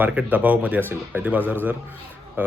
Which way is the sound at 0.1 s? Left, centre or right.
Right.